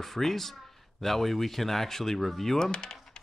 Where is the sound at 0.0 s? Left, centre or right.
Centre.